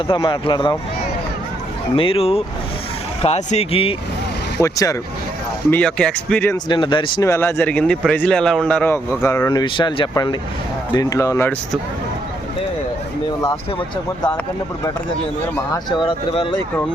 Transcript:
మాట్లాడదాం. మీరు కాశీకి వచ్చారు, మీ యొక్క ఎక్స్పీరియన్స్, నిన్న దర్శనం ఎలా జరిగింది, ప్రజలు ఎలా ఉండారో ఒక రెండు విషయాలు చెప్పండి దీంట్లో నడుస్తూ. అంటే మేము లాస్ట్ టైం వచ్చాము, దానికన్నా ఇప్పుడు బెటర్ జరిగింది. ఎందుకంటే మహాశివరాత్రి వల్ల ఇక్కడ.